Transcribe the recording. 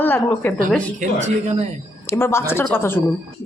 লাগলো খেতে বেশ। খেলছি এখানে। এবার বাচ্চাটার কথা শুনুন।